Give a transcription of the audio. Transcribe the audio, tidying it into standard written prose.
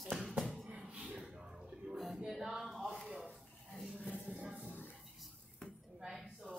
The non-opioid. Right? So.